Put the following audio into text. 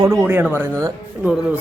കൂടിയാണ് പറയുന്നത്. 100 ദിവസം.